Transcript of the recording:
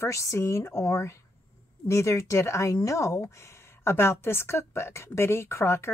Seen or neither did I know about this cookbook, Betty Crocker.